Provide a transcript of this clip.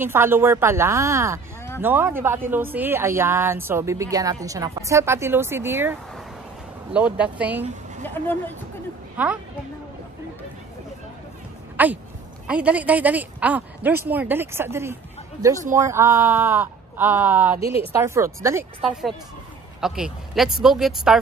Follower pala. No, di ba, Ate Lucy? Ayan. So, bibigyan natin siya ng help, Ate Lucy, dear. Load that thing. No, it's okay. Ha? Ay! Ay, dali, dali, dali. Ah, there's more. Dali, sa dali. There's more, dili, star fruits. Dali, star fruits. Okay, let's go get star.